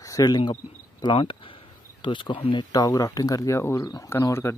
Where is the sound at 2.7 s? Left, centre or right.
Left.